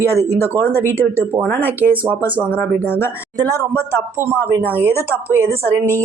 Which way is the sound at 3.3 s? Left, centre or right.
Right.